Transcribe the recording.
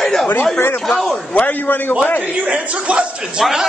What are you afraid of? Why are you running away? Why can't you answer questions?